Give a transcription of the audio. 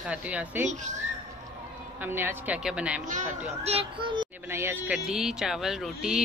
दिखाती हूँ यहाँ से हमने आज क्या क्या बनाया, मैं दिखाती हूँ आपको। हमने बनाई आज कढ़ी, चावल, रोटी।